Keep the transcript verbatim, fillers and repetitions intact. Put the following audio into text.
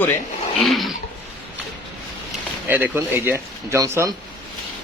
করে এই দেখুন, এই যে জনসন।